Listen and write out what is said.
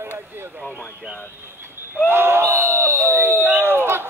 Oh my God. Oh!